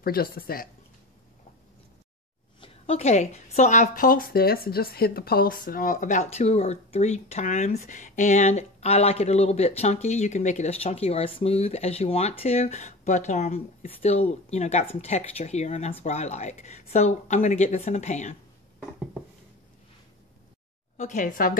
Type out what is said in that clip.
for just a sec. Okay, so I've pulsed this, just hit the pulse about 2 or 3 times, and I like it a little bit chunky. You can make it as chunky or as smooth as you want to, but it's still, you know, got some texture here, and that's what I like. So I'm going to get this in a pan. Okay, so I've